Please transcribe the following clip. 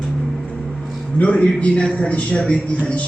Nur Irdina Khalisha binti.